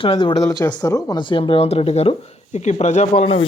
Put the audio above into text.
అనేది విడుదల చేస్తారు మన సీఎం రేవంత్ రెడ్డి గారు. ఇక ఈ ప్రజాపాలన.